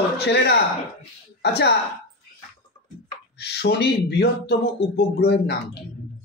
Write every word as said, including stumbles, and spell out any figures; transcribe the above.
ছেলেরা। আচ্ছা, শনির বৃহত্তম উপগ্রহের নাম কি?